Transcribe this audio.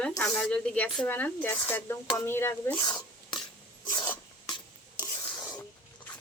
আপনারা যদি গ্যাসে বানান, গ্যাসটা একদম কমিয়ে রাখবেন।